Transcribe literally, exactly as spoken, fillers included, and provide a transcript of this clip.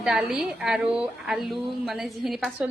দালি আৰু আলু, মানে যিখিনি পাচলি।